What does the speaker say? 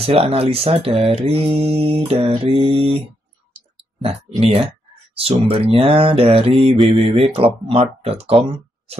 Hasil analisa dari nah ini ya, sumbernya dari www.klopmart.com/